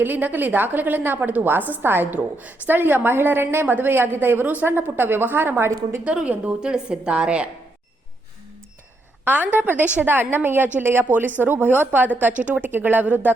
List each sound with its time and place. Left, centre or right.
0.0 s a woman's voice: right
6.2 s a woman's voice: right
9.2 s a woman's voice: right
10.1 s a woman's voice: right